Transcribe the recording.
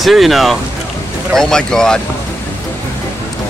Too, you know. Oh my God.